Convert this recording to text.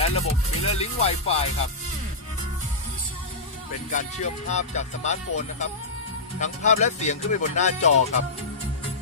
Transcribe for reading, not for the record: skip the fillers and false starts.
และระบบ Mirror Link Wi-Fi ครับ เป็นการเชื่อมภาพจากสมาร์ทโฟนนะครับ ทั้งภาพและเสียงขึ้นไปบนหน้าจอครับ